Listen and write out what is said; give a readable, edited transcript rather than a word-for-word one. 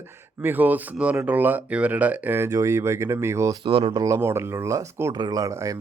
മിഹോസ് എന്ന് പറഞ്ഞിട്ടുള്ള ഇവരുടെ ജോയി ബൈക്കിന്റെ മിഹോസ് എന്ന് പറഞ്ഞിട്ടുള്ള മോഡലിലുള്ള സ്കൂട്ടറുകളാണ്. അതിന്റെ.